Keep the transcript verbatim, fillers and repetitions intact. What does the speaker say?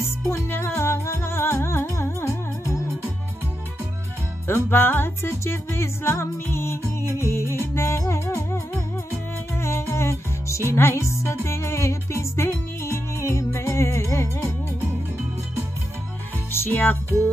Spunea: învață ce vezi la mine și n-ai să depinzi de nimeni. Și acum